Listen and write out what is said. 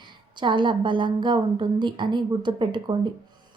చాలా బలంగా ఉంటుంది అని గుర్తుపెట్టుకోండి.